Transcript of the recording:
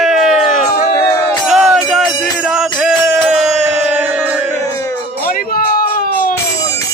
Joy Joy Shri Radhe.